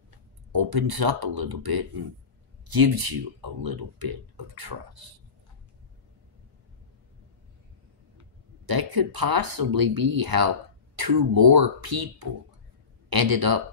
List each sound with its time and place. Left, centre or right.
0.5 s speech: right
8.6 s speech: right